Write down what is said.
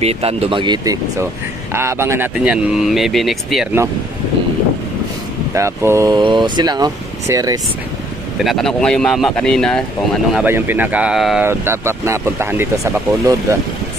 Dapitan, Dumaguete. So, aabangan natin yan maybe next year, no? Tapos sila, oh, series. Tinatanong ko nga yung mama kanina kung ano nga ba yung pinaka dapat na puntahan dito sa Bacolod.